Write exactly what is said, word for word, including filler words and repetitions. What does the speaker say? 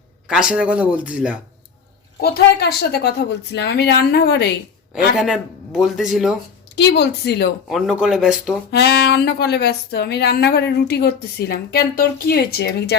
কার সাথে কথা বলতেছিলা? কোথায় কার সাথে কথা বলছিলাম? আমি রান্নাঘরে। এখানে বলতেছিল। কি বলছিল? অন্য কলে ব্যস্ত। হ্যাঁ, অন্য কলে ব্যস্ত। আমি রান্নাঘরে রুটি করতেছিলাম। কেন, তোর কি হয়েছে? আমি।